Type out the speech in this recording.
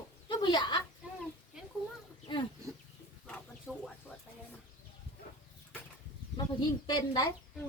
เจ้าบ่อยาก เห็นกูมา บอกมันสวดสวดไปแล้วนะ มันก็ยิ่งเป็นได้